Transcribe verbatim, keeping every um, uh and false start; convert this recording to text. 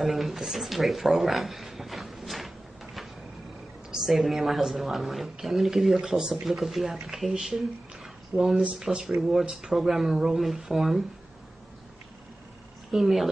I mean, this is a great program. Saved me and my husband a lot of money. Okay, I'm gonna give you a close-up look of the application. Wellness Plus Rewards Program Enrollment Form. Email.